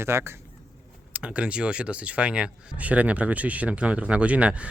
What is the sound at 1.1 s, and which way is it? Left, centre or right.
Speech, right.